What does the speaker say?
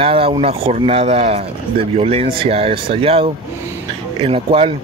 Una jornada de violencia ha estallado, en la cual